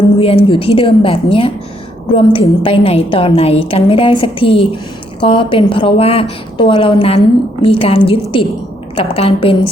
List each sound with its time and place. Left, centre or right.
0.2 s a woman's voice: left